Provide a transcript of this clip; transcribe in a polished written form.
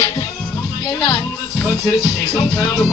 You're nuts. Cut to the chase. No time to.